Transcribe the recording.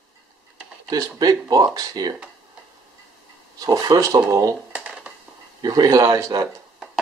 This big box here. So first of all, you realize that